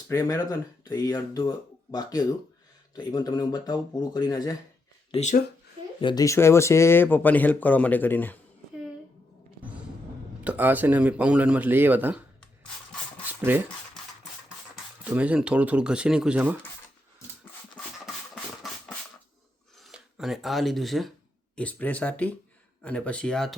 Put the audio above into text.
Spray માર્યો હતો ને, તો એ અડધું બાકી હતું, તો એ પણ તમને હું બતાવું પૂરું કરીને. છે દિશુ, જો દિશુ આવ્યો છે પપ્પાની હેલ્પ કરવા માટે કરીને. તો આ છે ને અમે પાઉન્ડલેન્ડમાં લઈ આવ્યા હતા સ્પ્રે. તો મેં છે ને થોડું થોડું ઘસી નાખ્યું છે આમાં, અને આ લીધું છે એ સ્પ્રે સાટી અને પછી આ.